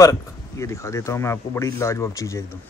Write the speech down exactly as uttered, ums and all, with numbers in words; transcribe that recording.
Work. ये दिखा देता हूँ मैं आपको, बड़ी लाजवाब चीज़ है एकदम।